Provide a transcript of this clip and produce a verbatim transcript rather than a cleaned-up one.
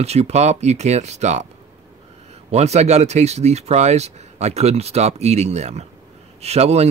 Once you pop, you can't stop. Once I got a taste of these fries, I couldn't stop eating them. Shoveling